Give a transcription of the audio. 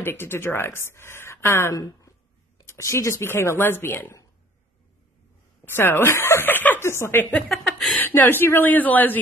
Addicted to drugs. She just became a lesbian. So, just like, no, she really is a lesbian.